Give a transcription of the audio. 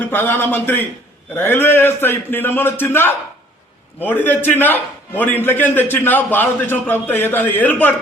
ప్రధానమంత్రి రైల్వే వ్యవస్థ ఇప్పుడు నిన్న వచ్చిందా? మోడీ తెచ్చిండా? మోడీ ఇంట్లోకేం తెచ్చిండా? భారతదేశం ప్రభుత్వం ఏదైనా ఏర్పాటు.